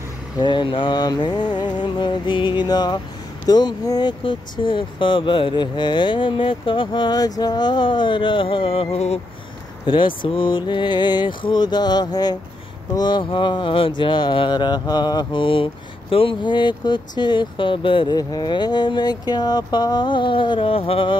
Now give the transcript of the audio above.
है नाम मदीना, तुम्हें कुछ खबर है मैं कहाँ जा रहा हूँ। रसूल खुदा है वहाँ जा रहा हूँ, तुम्हें कुछ खबर है मैं क्या पा रहा।